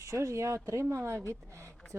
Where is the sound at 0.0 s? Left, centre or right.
Right.